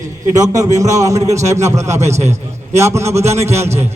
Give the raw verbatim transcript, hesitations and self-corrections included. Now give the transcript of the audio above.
એ doctor Bhimrao Ambedkar સાહેબના પ્રતાપે છે, એ આપણને બધાને ખ્યાલ છે.